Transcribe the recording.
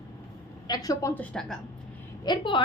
150 টাকা। এরপর।